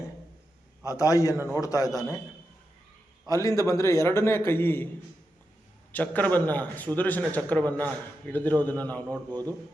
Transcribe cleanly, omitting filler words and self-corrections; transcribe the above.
ಆ ತಾಯಿಯನ್ನು ನೋಡ್ತಾ ಇದ್ದಾನೆ. ಅಲ್ಲಿಂದ ಬಂದರೆ ಎರಡನೇ ಕೈ ಚಕ್ರವನ್ನು, ಸುದರ್ಶನ ಚಕ್ರವನ್ನು ಹಿಡಿದಿರೋದನ್ನು ನಾವು ನೋಡ್ಬೋದು.